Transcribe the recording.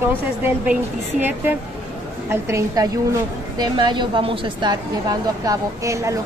Entonces, del 27 al 31 de mayo vamos a estar llevando a cabo el